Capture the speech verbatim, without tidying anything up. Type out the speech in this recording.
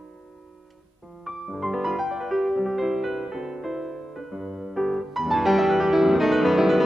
(no speech)